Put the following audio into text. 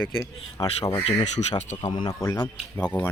থেকে। আর সবার জন্য সুস্বাস্থ্য কামনা করলাম ভগবান।